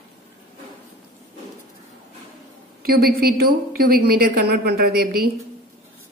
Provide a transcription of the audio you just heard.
Cubic feet to cubic meter convert பண்ணுறது எப்படி?